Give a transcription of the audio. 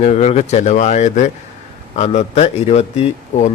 ചിലവായത് അന്നത്തെ 21.